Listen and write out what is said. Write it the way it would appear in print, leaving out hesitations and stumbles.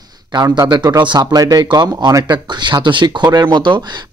কারণ তাদের টোটাল সাপ্লাইটাই কম, অনেকটা সাতোশি খোরের মতো।